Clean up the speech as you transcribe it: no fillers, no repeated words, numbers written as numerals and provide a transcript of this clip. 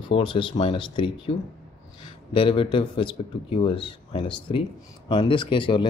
Force is minus 3q. Derivative with respect to q is minus 3. Now in this case your